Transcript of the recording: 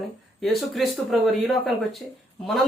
యేసుక్రీస్తు ప్రభు ఈ లోకానికి వచ్చి మన.